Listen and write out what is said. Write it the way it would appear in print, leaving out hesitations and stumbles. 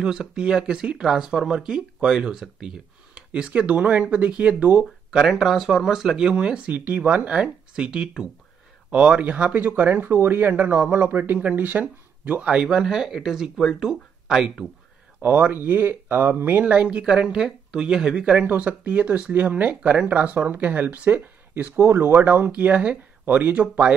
हो सकती है या किसी ट्रांसफार्मर की कॉइल हो सकती है। इसके दोनों एंड पे देखिए दो करंट ट्रांसफार्मर्स लगे हुए हैं, CT1 and CT2। और यहाँ पे जो करंट फ्लो हो रही है under normal operating condition, जो I1 है it is equal to I2। और ये मेन लाइन की करंट है तो ये हैवी करंट हो सकती है, तो इसलिए हमने करंट ट्रांसफार्मर के हेल्प से इसको लोअर डाउन किया है। और ये जो